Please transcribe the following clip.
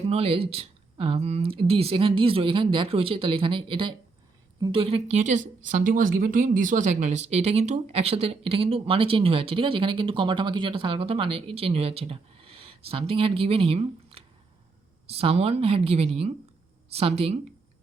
Acknowledged this, এখানে this রয়েছে, এখানে দ্যাট রয়েছে। তাহলে এখানে এটা কিন্তু এখানে কী হচ্ছে? Something was given to him, this was acknowledged. এটা কিন্তু একসাথে, এটা কিন্তু মানে চেঞ্জ হয়ে যাচ্ছে, ঠিক আছে? এখানে কিন্তু কমা টমা কিছু একটা থাকার কথা, মানে চেঞ্জ হয়ে যাচ্ছে এটা। Something had given him, someone had given him something.